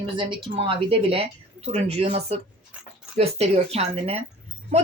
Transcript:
Üzerindeki mavide bile turuncuyu nasıl gösteriyor kendini.